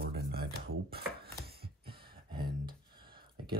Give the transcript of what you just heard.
Than I'd hope. And I get